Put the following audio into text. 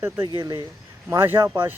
गेले माझ्यापाशी.